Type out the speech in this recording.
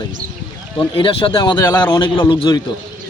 তখন এটার সাথে আমাদের এলাকার অনেকগুলো লোক জড়িত।